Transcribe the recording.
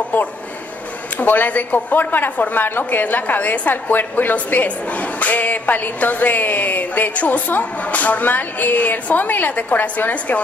Copor. Bolas de copor para formar lo que es la cabeza, el cuerpo y los pies. Palitos de chuzo normal y el fome y las decoraciones que